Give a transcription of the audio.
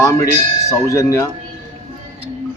Pamidi Soujanya.